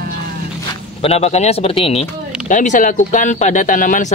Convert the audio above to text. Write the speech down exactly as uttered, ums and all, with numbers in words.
Penampakannya seperti ini. Kalian bisa lakukan pada tanaman.